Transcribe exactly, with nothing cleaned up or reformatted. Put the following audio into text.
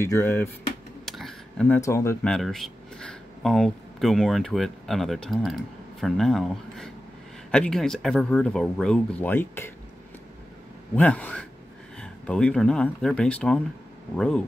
Drive. And that's all that matters. I'll go more into it another time. For now, have you guys ever heard of a roguelike? Well, believe it or not, they're based on Rogue.